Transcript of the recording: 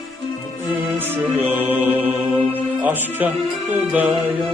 Üşüyor aşka dayan.